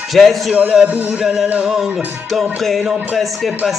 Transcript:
J'ai sur le bout de la langue ton prénom presque effacé.